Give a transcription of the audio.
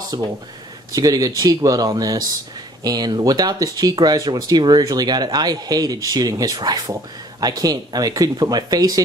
Possible to get a good cheek weld on this. And without this cheek riser, when Steve originally got it, I hated shooting his rifle. I couldn't put my face in.